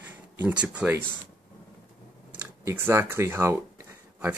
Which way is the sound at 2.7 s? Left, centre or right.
Right.